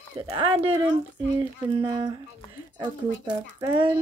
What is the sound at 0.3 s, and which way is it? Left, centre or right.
Speech, centre.